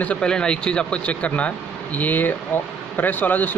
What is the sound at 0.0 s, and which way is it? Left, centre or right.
A man's voice, centre.